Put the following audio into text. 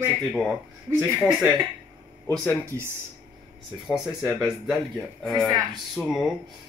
C'était bon, hein. Oui. C'est français. Ocean Kiss. C'est français, c'est à base d'algues, du saumon.